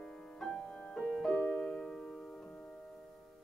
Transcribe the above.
(no speech)